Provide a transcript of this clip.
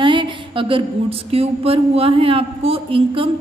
है। अगर गुड्स के ऊपर हुआ है आपको इनकम।